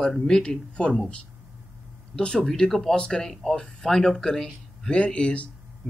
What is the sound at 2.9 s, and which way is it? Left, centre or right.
Speech, centre.